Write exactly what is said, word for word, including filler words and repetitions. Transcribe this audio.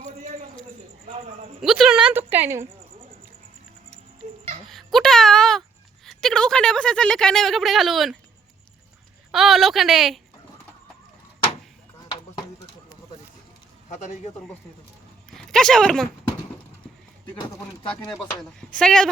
उचलून आणतो काय नेऊन? कुठं? तिकडे उखांडे बसायला चालले काय नवे कपडे घालून? अ लोखंडे. काय आता बसतो इथं आपलं हाताने हाताने घेतो आणि बसतो इथं. कशावर मग? तिकडे तर कोणी चाकी नाही बसायला. सगळ्यात.